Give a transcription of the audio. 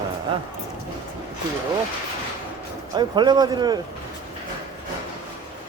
자, 이쪽으로. 아니, 걸레받이를.